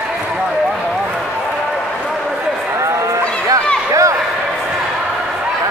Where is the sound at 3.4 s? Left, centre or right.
Right.